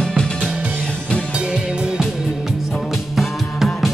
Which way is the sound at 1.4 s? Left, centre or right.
Right.